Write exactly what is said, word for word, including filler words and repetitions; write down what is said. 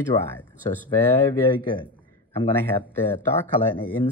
Dry, so it's very, very good. I'm gonna have the dark color in the